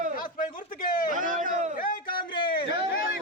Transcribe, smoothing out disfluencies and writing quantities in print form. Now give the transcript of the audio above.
Gas పై గుర్తుకే. జై కాంగ్రెస్.